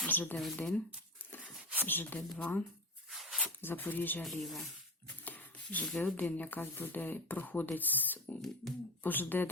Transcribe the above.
ЖД1, ЖД2, Запоріжжя ліве. ЖД1 якась буде проходить по ЖД.